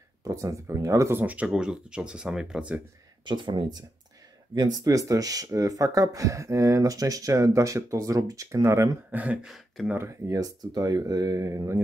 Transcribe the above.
Procent wypełnienia, ale to są szczegóły dotyczące samej pracy przetwornicy. Więc tu jest też fuck up. Na szczęście da się to zrobić kenarem. Kenar jest tutaj no.